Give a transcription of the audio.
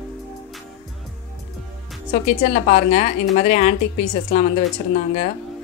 So கிச்சனில் பாருங்கள், இந்த மாதிரி ஆன்டிக் பீசஸ்லாம் வந்து வச்சுருந்தாங்க.